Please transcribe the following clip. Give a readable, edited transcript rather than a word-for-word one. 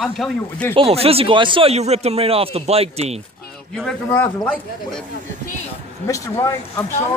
I'm telling you, there's Well, physical, I saw you ripped him right off the bike, Dean. You ripped him right off the bike? Mr. Wright, I'm sorry.